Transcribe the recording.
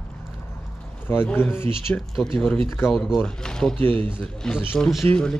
Това е гънфишче, то ти върви така отгоре. То ти е и за щуки.